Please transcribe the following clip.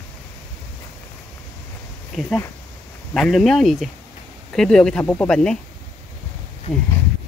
그래서 마르면 이제 그래도 여기 다 못 뽑았네. 예.